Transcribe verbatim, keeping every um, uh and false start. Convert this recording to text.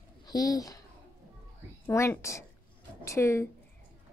He went to.